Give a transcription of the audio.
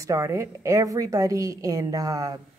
Started. Everybody in